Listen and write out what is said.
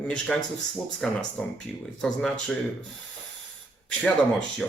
Mieszkańców Słupska nastąpiły, to znaczy w świadomości.